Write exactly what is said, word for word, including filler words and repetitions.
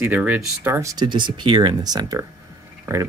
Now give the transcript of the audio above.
See, the ridge starts to disappear in the center, right?